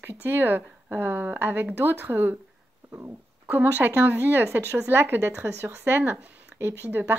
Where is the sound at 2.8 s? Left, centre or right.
Right.